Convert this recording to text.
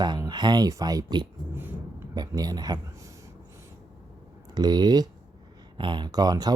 สั่งให้ไฟปิด แบบนี้นะครับ หรือ ก่อนเข้า